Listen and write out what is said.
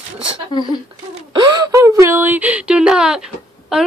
I really do not. I